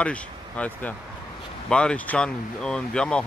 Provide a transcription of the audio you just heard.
Barish heißt der. Barish Chan. Und wir haben auch